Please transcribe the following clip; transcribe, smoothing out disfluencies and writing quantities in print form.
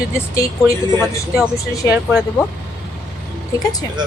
যদি স্টে করি তো তোমাদের সাথে অবশ্যই শেয়ার করে দেবো, ঠিক আছে?